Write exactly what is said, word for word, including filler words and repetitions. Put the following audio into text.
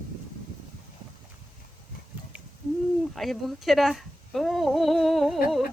음, 아예 무극해라. 오오오오.